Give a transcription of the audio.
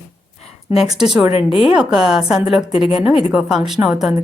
Next చూడండి, ఒక సందులోకి తిరిగాను. ఇదిగో ఫంక్షన్ అవుతుంది.